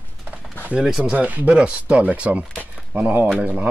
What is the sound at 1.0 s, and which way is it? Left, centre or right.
Speech, centre.